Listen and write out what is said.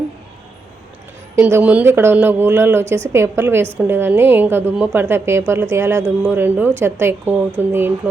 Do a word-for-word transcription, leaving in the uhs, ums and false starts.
ఇంతకుముందు ఇక్కడ ఉన్న గూళ్ళల్లో వచ్చేసి పేపర్లు వేసుకునేదాన్ని. ఇంకా దుమ్ము పడితే ఆ పేపర్లు తీయాలి, ఆ దుమ్ము రెండు చెత్త ఎక్కువ అవుతుంది ఇంట్లో.